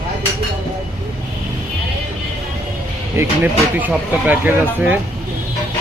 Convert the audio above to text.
এখানে প্রতি সপ্তাহ প্যাকেজ আছে।